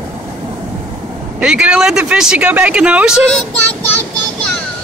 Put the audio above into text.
Are you gonna let the fishy go back in the ocean?